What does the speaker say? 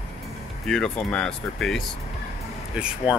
Beautiful masterpiece. Is shawarma.